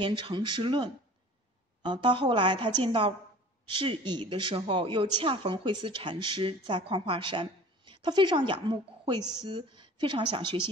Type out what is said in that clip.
成实论》。到后来他见到智乙的时候，又恰逢慧思禅师在宽化山，他非常仰慕慧思，非常想学习。